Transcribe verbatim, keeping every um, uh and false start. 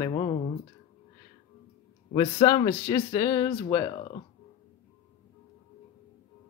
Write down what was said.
They won't. With some, it's just as well.